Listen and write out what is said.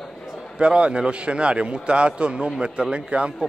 Però nello scenario mutato non metterla in campo.